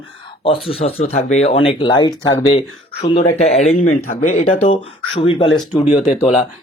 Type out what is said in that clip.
অস্ত্রশস্ত্র থাকবে, অনেক লাইট থাকবে, সুন্দর একটা অ্যারেঞ্জমেন্ট থাকবে। এটা তো সুবীর পালের স্টুডিওতে তোলা।